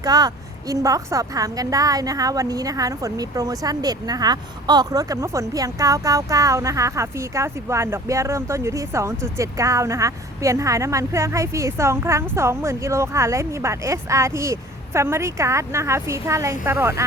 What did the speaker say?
ก็ inbox สอบถามกันได้นะคะ วันนี้นะคะน้ำฝนมีโปรโมชั่นเด็ดนะคะ ออกรถกับน้ำฝนเพียง 999 นะคะค่ะฟรี 90 วัน ดอกเบี้ยเริ่มต้นอยู่ที่ 2.79 นะคะ เปลี่ยนถ่ายน้ำมันเครื่องให้ฟรี 2 ครั้ง 20,000 กิโลค่ะ และมีบัตร SRT Family Card นะคะ ฟรีค่าแรงตลอด